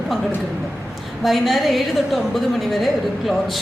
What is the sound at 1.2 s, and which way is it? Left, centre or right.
A woman's voice, centre.